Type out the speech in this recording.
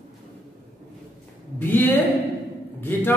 BA guitar.